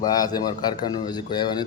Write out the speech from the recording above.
આ છે મારું કારખાનું, હજી કોઈ આવ્યા નથી.